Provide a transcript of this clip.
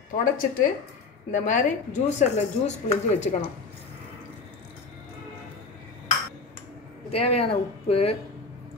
தொடச்சிட்டு இந்த மாதிரி ஜூஸரில் ஜூஸ் புழிஞ்சு வச்சுக்கணும். தேவையான உப்பு.